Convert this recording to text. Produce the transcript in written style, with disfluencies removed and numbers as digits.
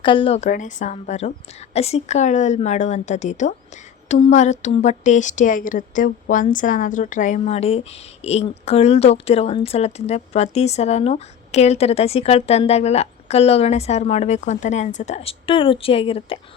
ಕಲ್ಲು ಒಗ್ಗರಣೆ ಸಾಂಬಾರು ಹಸಿಕಾಳಲ್ಲಿ ಮಾಡುವಂಥದ್ದು ಇದು. ತುಂಬ ಅಂದರೆ ತುಂಬ ಟೇಸ್ಟಿಯಾಗಿರುತ್ತೆ. ಒಂದು ಸಲನಾದರೂ ಟ್ರೈ ಮಾಡಿ, ಹಿಂಗೆ ಕಳ್ದು ಹೋಗ್ತೀರ. ಒಂದು ಸಲ ತಿಂದರೆ ಪ್ರತಿ ಸಲವೂ ಕೇಳ್ತಿರುತ್ತೆ. ಹಸಿಕಾಳು ತಂದಾಗಲೆಲ್ಲ ಕಲ್ಲು ಒಗ್ಗರಣೆ ಸಾರು ಮಾಡಬೇಕು ಅಂತಲೇ ಅನಿಸುತ್ತೆ, ಅಷ್ಟು ರುಚಿಯಾಗಿರುತ್ತೆ.